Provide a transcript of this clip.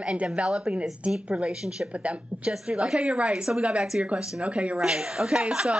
And developing this deep relationship with them just through like... Okay, you're right. So we got back to your question. Okay, you're right. Okay, so...